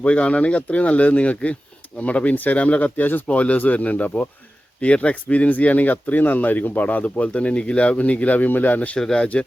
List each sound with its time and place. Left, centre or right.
0.0 s speech: left
9.0 s speech: centre